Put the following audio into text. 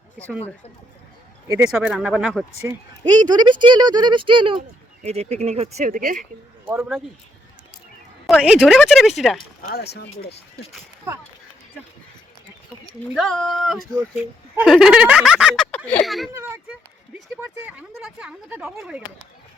কি সুন্দর এদের সবে রান্না বান্না হচ্ছে। এই জোরে বৃষ্টি এলো, জোরে বৃষ্টি এলো। এই যে পিকনিক হচ্ছে ওদিকে। ও, এই জোরে হচ্ছে রে বৃষ্টিটা। সুন্দর আনন্দ লাগছে, বৃষ্টি পড়ছে, আনন্দ লাগছে, আনন্দটা ডবল হয়ে গেল।